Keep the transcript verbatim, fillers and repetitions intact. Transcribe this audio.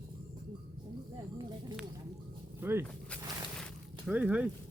เฮ้ย เฮ้ยเฮ้ย.